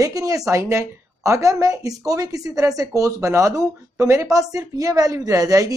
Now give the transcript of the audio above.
लेकिन ये साइन है, अगर मैं इसको भी किसी तरह से कोस बना दूं तो मेरे पास सिर्फ ये वैल्यू रह जाएगी।